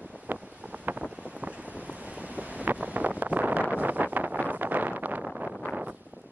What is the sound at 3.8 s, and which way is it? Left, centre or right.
Vehicle, right.